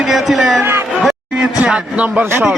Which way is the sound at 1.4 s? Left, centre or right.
Centre.